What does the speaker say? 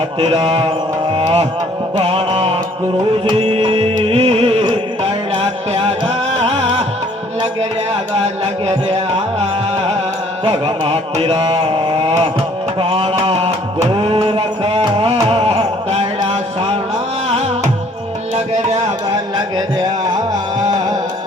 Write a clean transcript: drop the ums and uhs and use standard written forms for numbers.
तेरा बाणा गुरु जी। बड़ा प्यारा लग रहा, लग रहा। भगमा तेरा बाणा गोरख। बड़ा सोहना लग रहा, लग रहा।